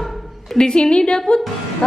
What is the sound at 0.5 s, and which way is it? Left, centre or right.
Speech, centre.